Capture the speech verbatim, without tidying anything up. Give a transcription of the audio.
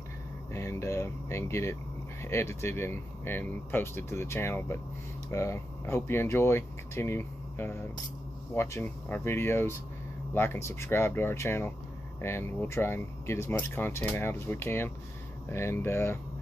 and, uh, and get it edited and, and posted to the channel. But uh, I hope you enjoy. Continue uh, watching our videos, like and subscribe to our channel, and we'll try and get as much content out as we can. And uh,